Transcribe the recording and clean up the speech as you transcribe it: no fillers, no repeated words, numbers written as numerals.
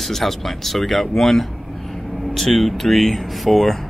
This is houseplants. So we got 1, 2, 3, 4,